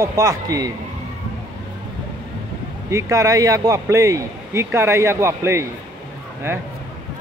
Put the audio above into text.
Parque. Icaraí Água Play, Icaraí Água Play, né?